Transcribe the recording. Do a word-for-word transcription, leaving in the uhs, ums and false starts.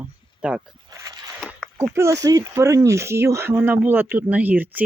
Так. Купила собі пароніхію, вона була тут на гірці.